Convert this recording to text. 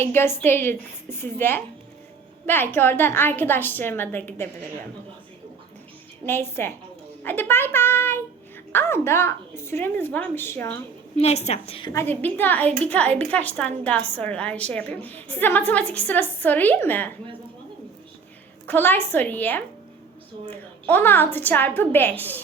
Gösteririz size. Belki oradan arkadaşlarıma da gidebilirim. Neyse. Hadi bay bay. Aa, daha süremiz varmış ya. Neyse. Hadi bir daha birkaç tane daha sorular şey yapayım. Size matematik sorusu sorayım mı? Kolay sorayım. 16 çarpı 5.